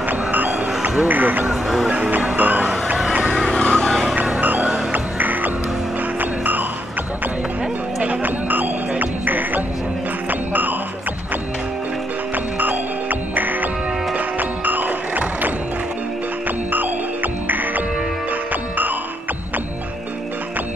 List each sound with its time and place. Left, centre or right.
0.3 s music: right
1.0 s speech: right
1.5 s speech: centre
2.0 s speech: right
2.3 s music: right
3.4 s vehicle: left
4.9 s music: right
8.0 s music: right
12.5 s music: right